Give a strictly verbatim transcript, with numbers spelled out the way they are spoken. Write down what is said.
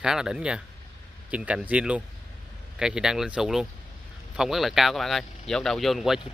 Khá là đỉnh nha, chân cành zin luôn, cây thì đang lên xù luôn, phong rất là cao các bạn ơi. Giờ bắt đầu vô mình quay chi.